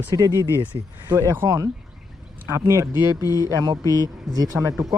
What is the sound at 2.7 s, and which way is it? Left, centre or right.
Speech, right.